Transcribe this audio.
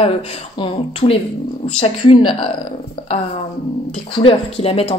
Chacune a des couleurs qui la mettent en